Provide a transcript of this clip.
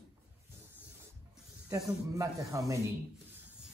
Doesn't matter how many.